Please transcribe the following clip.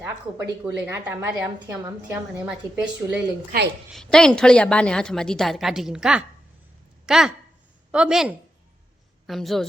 આખું પડીકું લઈને આટા મારે આમથી આમ, આમથી આમ, અને એમાંથી પેસ્યું લઈ લઈને ખાય. ત્રણ ઠળિયા બાને હાથમાં દીધા કાઢીને. કા કા ઓ બેન, આમ જો.